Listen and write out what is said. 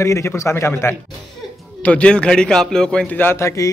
ये देखिए पुरस्कार में क्या मिलता है। तो जिस घड़ी का आप लोगों को इंतजार था कि।